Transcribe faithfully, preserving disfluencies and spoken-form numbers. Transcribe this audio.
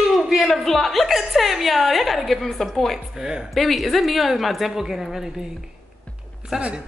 You be in the vlog. Look at Tim, y'all. Y'all gotta give him some points. Yeah. Baby, is it me or is my dimple getting really big? Is that a